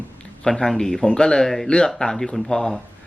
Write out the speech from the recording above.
ค่อนข้างดี ผมก็เลยเลือกตามที่คุณพ่อ